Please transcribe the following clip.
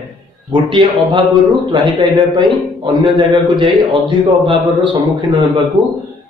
ଗୋଟିଏ ଅଭାବରୁ ତ୍ରାହି ପାଇବା ପାଇଁ ଅନ୍ୟ ଜାଗାକୁ ଯାଇ ଅଧିକ ଅଭାବର ସମ୍ମୁଖୀନ ହେବାକୁ।